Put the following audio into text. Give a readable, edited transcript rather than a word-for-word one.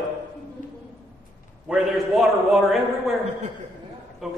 Where there's water, water everywhere.